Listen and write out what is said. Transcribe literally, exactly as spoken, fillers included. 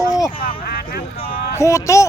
ครูตุ